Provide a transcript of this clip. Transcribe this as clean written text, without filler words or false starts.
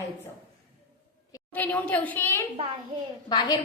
कुठे नेऊन ठेवशील? बाहेर. बाहेर.